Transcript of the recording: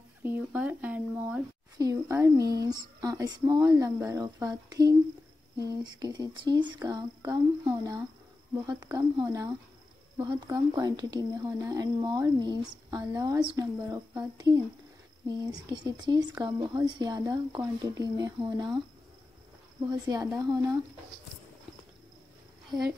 Fewer and more. Fewer means a small number of a thing, means किसी चीज़ का कम होना, बहुत कम होना, बहुत कम क्वांटिटी में होना। And more means a large number of a thing, means किसी चीज़ का बहुत ज़्यादा क्वांटिटी में होना, बहुत ज़्यादा होना। Here.